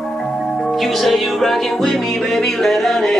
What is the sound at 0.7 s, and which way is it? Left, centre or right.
Music, centre.